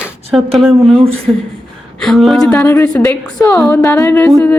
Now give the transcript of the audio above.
সাততলায় মনে হয় উঠছে। ওই যে দাঁড়ায় রয়েছে, দেখছো? দাঁড়ায় রয়েছে।